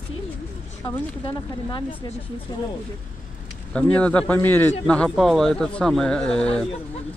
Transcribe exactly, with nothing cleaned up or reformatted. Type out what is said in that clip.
А вы мне тогда на Харинаме следующий, если она будет. Да мне надо померить на Гапала этот самый. Э,